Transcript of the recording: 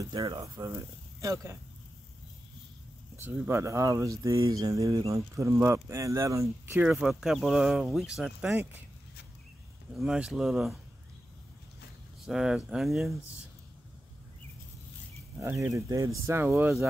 The dirt off of it. Okay. So we about to harvest these, and then we're gonna put them up and let them cure for a couple of weeks, I think. Nice little size onions. Out here today, the sun was